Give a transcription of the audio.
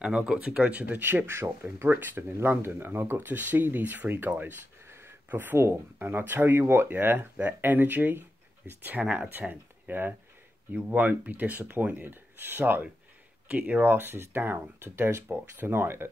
And I got to go to the chip shop in Brixton in London, and I got to see these three guys perform. And I tell you what, yeah, their energy is 10 out of 10, yeah. You won't be disappointed. So, get your asses down to Desbox tonight at